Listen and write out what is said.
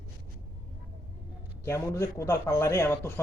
কেমন যে কোদাল পাল্লা রে, আমার তো।